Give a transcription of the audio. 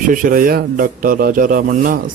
Visvesvaraya, doctor Rajaramanna.